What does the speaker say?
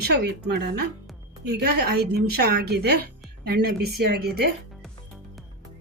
ನಿಮಿಷ ವೇಟ್ ಮಾಡೋಣ. ಈಗ 5 ನಿಮಿಷ ಆಗಿದೆ, ಎಣ್ಣೆ ಬಿಸಿಯಾಗಿದೆ.